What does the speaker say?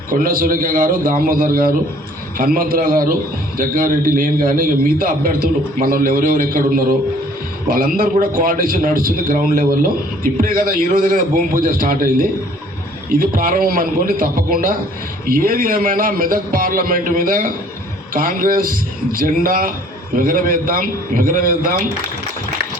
కొండ సురేఖ గారు, దామోదర్ గారు, హనుమంతరావు గారు, జగ్గారెడ్డి, నేను కానీ ఇక మిగతా అభ్యర్థులు మన వాళ్ళు ఎవరెవరు ఎక్కడ ఉన్నారో వాళ్ళందరూ కూడా కోఆర్డినేషన్ నడుస్తుంది గ్రౌండ్ లెవెల్లో. ఇప్పుడే కదా, ఈ రోజు కదా భూమి పూజ స్టార్ట్ అయింది. ఇది ప్రారంభం అనుకోండి. తప్పకుండా ఏది ఏమైనా మెదక్ పార్లమెంటు మీద కాంగ్రెస్ జెండా ఎగరవేద్దాం, ఎగరవేద్దాం.